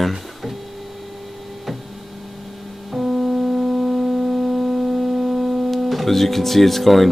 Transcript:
As you can see, it's going